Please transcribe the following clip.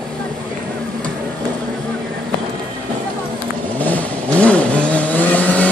(no speech)